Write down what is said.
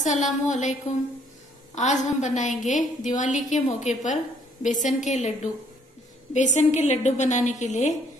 अस्सलामुअलैकुम। आज हम बनाएंगे दिवाली के मौके पर बेसन के लड्डू। बेसन के लड्डू बनाने के लिए।